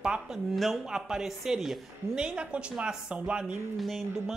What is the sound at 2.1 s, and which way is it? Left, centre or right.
Speech, right.